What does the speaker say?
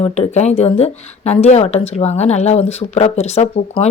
விட்டுருக்கேன். இது வந்து நந்தியாவட்டம்னு சொல்லுவாங்க. நல்லா வந்து சூப்பராக பெருசாக பூக்கும்.